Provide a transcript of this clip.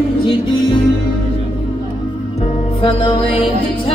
You do. From the way you